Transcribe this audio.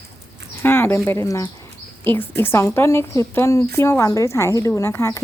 ห้าเดินไปเดินมา อีกสองต้นนี่คือต้นที่เมื่อวานไม่ได้ถ่ายให้ดูนะคะ